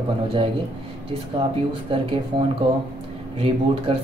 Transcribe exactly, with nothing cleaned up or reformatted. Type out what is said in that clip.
Open हो जाएगी, जिसका आप यूज़ करके फ़ोन को रीबूट कर।